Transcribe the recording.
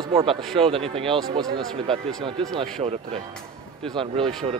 More about the show than anything else. It wasn't necessarily about Disneyland. Disneyland showed up today. Disneyland really showed up.